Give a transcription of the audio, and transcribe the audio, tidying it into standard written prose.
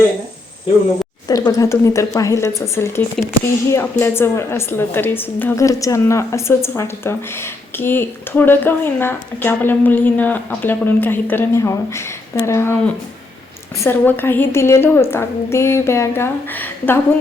तर बघा, तुम्ही तर पाहिलंच असेल की कितीही आपल्याजवळ असलं तरीसुद्धा घरच्यांना असंच वाटतं की थोडं का होईना की आपल्या मुलीनं आपल्याकडून काहीतरी न्यावं. तर सर्व काही दिलेलं होतं, अगदी बॅगा दाबून.